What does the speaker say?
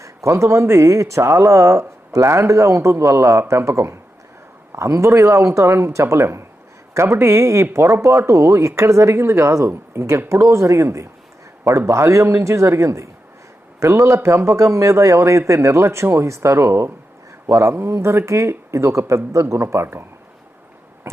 కొంతమంది చాలా ప్లాన్డ్గా ఉంటుంది వాళ్ళ పెంపకం. అందరూ ఇలా ఉంటారని చెప్పలేము. కాబట్టి ఈ పొరపాటు ఇక్కడ జరిగింది కాదు, ఇంకెప్పుడో జరిగింది, వాడు బాల్యం నుంచి జరిగింది. పిల్లల పెంపకం మీద ఎవరైతే నిర్లక్ష్యం వహిస్తారో వారందరికీ ఇది ఒక పెద్ద గుణపాఠం.